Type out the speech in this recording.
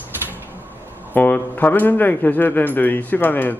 다른 현장에 계셔야 되는데 왜 이 시간에?